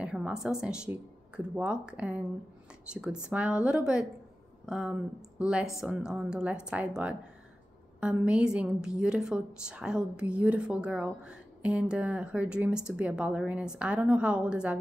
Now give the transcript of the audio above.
Her muscles, and she could walk and she could smile a little bit less on the left side, but amazing, beautiful child, beautiful girl. And her dream is to be a ballerina. I don't know how old is.